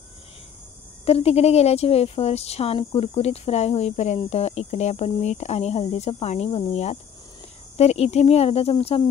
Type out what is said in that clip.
तर तिकडे गेल्याचे वेफर्स छान कुरकुरीत फ्राय होईपर्यंत इकडे आपण मीठ आणि हळदीचं पाणी बनवूयात. तर इथे मी अर्धा चमचा.